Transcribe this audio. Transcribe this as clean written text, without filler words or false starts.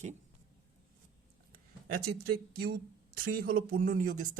চিত্রে Q3 হলো পূর্ণ নিয়োগ স্তর।